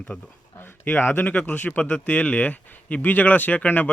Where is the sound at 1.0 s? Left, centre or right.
Left.